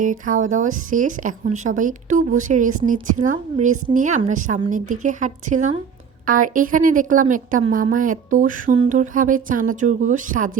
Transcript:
খাওয়া দাওয়া শেষ, এখন সবাই একটু বসে রেস্ট নিচ্ছিলাম। রেস্ট নিয়ে আমরা সামনের দিকে হাঁটছিলাম। আর এখানে দেখলাম একটা মামা এত সুন্দরভাবে চানাচুরগুলো সাজিয়ে।